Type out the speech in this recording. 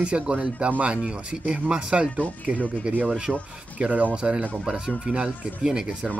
Con el tamaño, ¿sí? Es más alto, que es lo que quería ver yo, que ahora lo vamos a ver en la comparación final, que tiene que ser